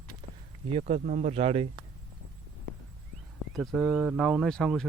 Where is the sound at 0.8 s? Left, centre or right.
Centre.